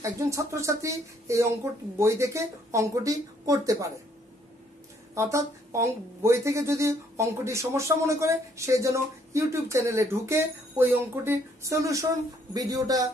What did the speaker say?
একজন ছাত্রছাত্রী এই অঙ্ক বই দেখে অঙ্কটি করতে পারে। অর্থাৎ বই থেকে যদি অঙ্কটি সমস্যা মনে করে, সে যেন ইউটিউব চ্যানেলে ঢুকে ওই অঙ্কটির সলিউশন ভিডিওটা।